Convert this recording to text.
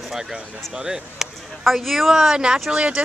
Fight guy, and that's about it. Are you naturally a